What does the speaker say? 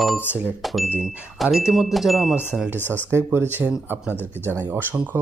All select করে দিন। আর ইতিমধ্যে যারা আমার চ্যানেলটি সাবস্ক্রাইব করেছেন আপনাদেরকে জানাই অসংখ্য।